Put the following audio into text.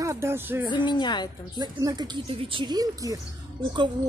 Даже заменяет на какие-то вечеринки, у кого.